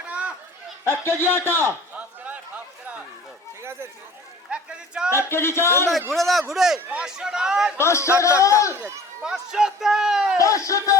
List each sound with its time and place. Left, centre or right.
0.0 s a sound: centre
0.9 s a man's voice: left
2.0 s a sound: centre
3.6 s a sound: right
4.5 s speech: centre
5.1 s a man's voice: left
6.1 s speech: centre
7.8 s a man's voice: left
9.2 s speech: centre
10.3 s a man's voice: left